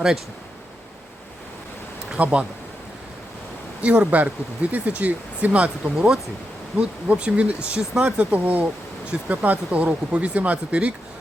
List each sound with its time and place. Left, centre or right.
2.1 s speech: centre
3.8 s speech: centre
8.3 s speech: right